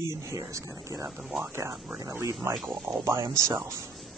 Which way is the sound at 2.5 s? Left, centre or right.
Centre.